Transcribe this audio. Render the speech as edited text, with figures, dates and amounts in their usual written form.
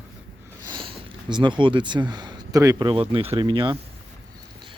Знаходиться три приводних ремня.